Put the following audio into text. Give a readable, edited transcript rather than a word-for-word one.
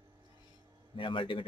मेरा मल्टीमीटर।